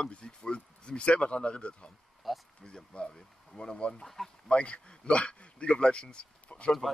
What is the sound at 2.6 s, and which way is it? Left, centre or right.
Speech, left.